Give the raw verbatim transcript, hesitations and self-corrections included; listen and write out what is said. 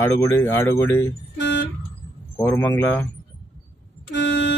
Adugodi Adugodi Koramangala.